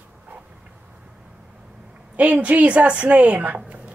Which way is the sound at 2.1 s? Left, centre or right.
Right.